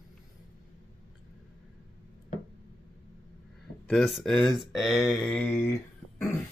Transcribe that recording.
This is a